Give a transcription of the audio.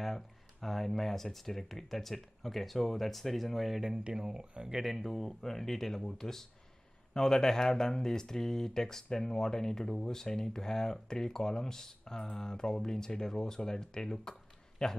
Have in my assets directory. That's it. Okay, so that's the reason why I didn't get into detail about this. Now that I have done these three text, then what I need to do is I need to have three columns probably inside a row so that they look, yeah,